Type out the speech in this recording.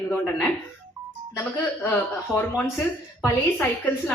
കൊണ്ട് തന്നെ നമുക്ക് ഹോർമോൺസ് പല സൈക്കിൾസിലാണ്.